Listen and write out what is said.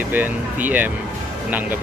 7 p.m. ng gabi.